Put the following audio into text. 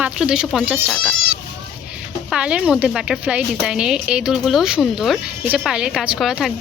মাত্র 250 টাকা। পার্লের মধ্যে বাটারফ্লাই ডিজাইনের এই দুলগুলোও সুন্দর, নিচে পার্লের কাজ করা থাকবে।